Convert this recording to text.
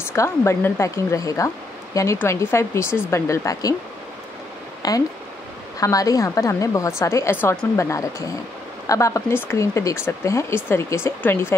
का bundle packing रहेगा, यानी 25 pieces bundle packing. And हमारे यहाँ पर हमने बहुत सारे असॉर्टमेंट बना रखे हैं। अब आप अपनी स्क्रीन पे देख सकते हैं इस तरीके से 25।